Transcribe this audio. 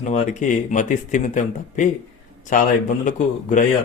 వారికి మతి స్థిమితం తప్పి చాలా ఇబ్బందులకు గురయ్యారు.